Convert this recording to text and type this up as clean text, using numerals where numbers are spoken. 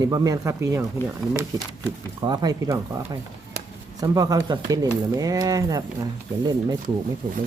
นี่บ่แม่นครับพี่น้องพี่น้องอันนี้ไม่ผิดผิดขออภัยพี่น้องขออภัย สัมพอเขาจะเขียนเล่นละแม่นะครับเขียนเล่นไม่ถูกไม่ถูกไม่